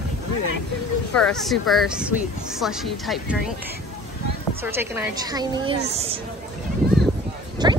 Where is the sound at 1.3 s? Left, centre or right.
Centre.